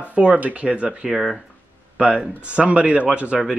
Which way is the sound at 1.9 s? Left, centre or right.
Right.